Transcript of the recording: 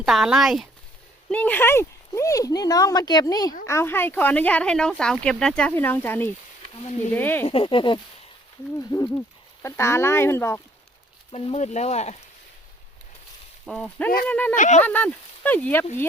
ตาลาย นี่ไง นี่นี่น้องมาเก็บนี่ เอาให้ขออนุญาตให้น้องสาวเก็บนะจ๊ะพี่น้องจ๋านี่ นี่เด้ มันตาลายมันบอก มันมืดแล้วอ่ะ โอ้นั่นนั่นนั่นนั่นนั่นนั่นเหยียบเหยียบ